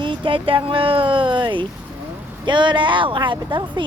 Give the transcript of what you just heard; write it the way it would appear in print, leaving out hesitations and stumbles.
ดีใจจังเลย เจอแล้วหายไปตั้ง